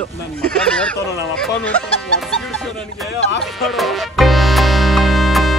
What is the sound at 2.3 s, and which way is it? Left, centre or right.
Music, centre.